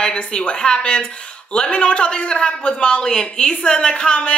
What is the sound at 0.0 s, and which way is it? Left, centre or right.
Speech, left.